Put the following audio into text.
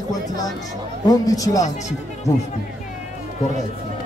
Quanti lanci? 11 lanci, giusti, corretti.